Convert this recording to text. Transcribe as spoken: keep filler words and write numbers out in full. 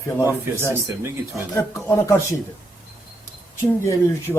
Mafya düzen, sistemine gitmedi. Hep ona karşıydı. Kim diyebilir ki?